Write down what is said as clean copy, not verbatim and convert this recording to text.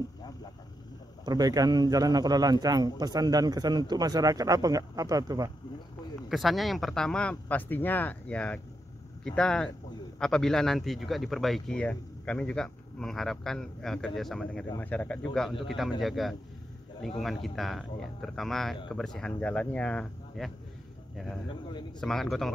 Perbaikan Jalan Nakoda Lancang, pesan dan kesan untuk masyarakat apa nggak, apa tuh Pak? Kesannya yang pertama pastinya ya kita apabila nanti juga diperbaiki ya, kami juga mengharapkan kerjasama dengan masyarakat juga untuk kita menjaga lingkungan kita ya, terutama kebersihan jalannya ya, semangat gotong.